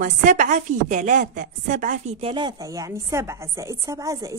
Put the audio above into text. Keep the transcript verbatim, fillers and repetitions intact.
سبعة في ثلاثة، سبعة في ثلاثة يعني سبعة زائد سبعة زائد.